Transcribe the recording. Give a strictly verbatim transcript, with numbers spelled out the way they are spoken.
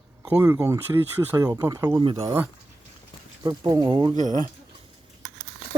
공일공 칠이칠사 오팔팔구입니다. 백봉 오월개.